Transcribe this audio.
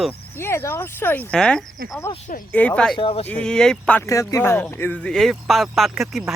Yes, অবশ্যই। হ্যাঁ। অবশ্যই। এই পাট ক্ষেত কি?